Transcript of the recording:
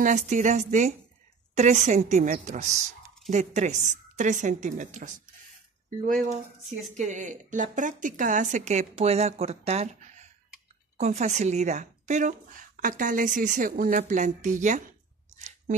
Unas tiras de 3 centímetros, de 3 centímetros. Luego, si es que la práctica hace que pueda cortar con facilidad, pero acá les hice una plantilla.